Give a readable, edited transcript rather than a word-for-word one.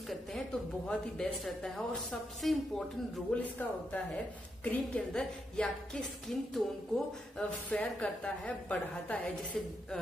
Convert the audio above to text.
करते हैं तो बहुत ही बेस्ट रहता है। और सबसे इंपॉर्टेंट रोल इसका होता है क्रीम के अंदर, ये आपके स्किन टोन को फेयर करता है, बढ़ाता है। जैसे